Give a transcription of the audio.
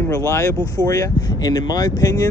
Reliable for you, and in my opinion,